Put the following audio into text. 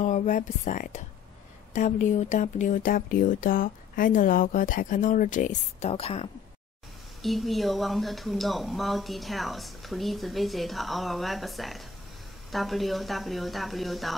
Our website www.analogtechnologies.com. If you want to know more details, please visit our website www.